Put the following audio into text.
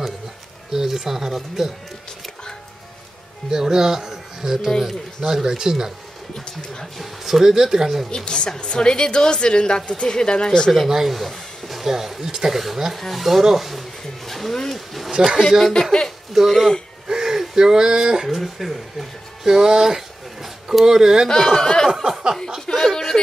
でね、ゲージ3払って、で俺はライフが1になる。それでって感じなんだよ。生きさ、それでどうするんだって手札ないし。手札ないんだよ。じゃあ生きたけどね。ドロー。チャージドロー。弱え。弱い。コールエンド。今頃。